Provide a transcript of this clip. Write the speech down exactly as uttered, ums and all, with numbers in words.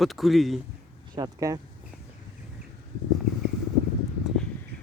Podkulili siatkę.